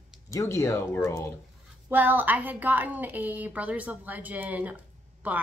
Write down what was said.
Yu-Gi-Oh! World. Well, I had gotten a Brothers of Legend box.